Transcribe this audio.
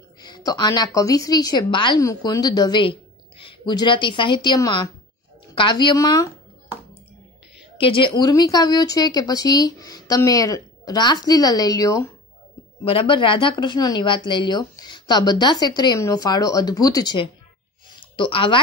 તો આના કવિશ્રી છે બાલમુકુંદ દવે. ગુજરાતી સાહિત્યમાં કાવ્યમાં કે જે ઉર્મી કાવ્યો છે કે પછી તમે રાસલીલા લઈ લ્યો, બરાબર, રાધા કૃષ્ણની વાત લઈ લ્યો, તો આ બધા ક્ષેત્રે એમનો ફાળો અદ્ભુત છે. તો આવા